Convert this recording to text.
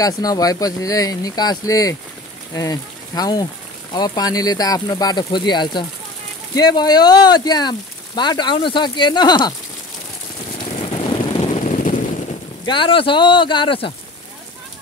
निकास नभएपछि चाहिँ निकासले ठाउँ अब पानीले त आफ्नो बाटो खोजिहाल्छ। के भयो त्यहाँ बाटो आउनु सकिएन, गाह्रो छ हौ, गाह्रो छ।